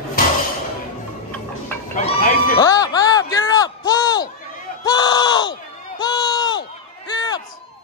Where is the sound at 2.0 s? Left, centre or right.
Left.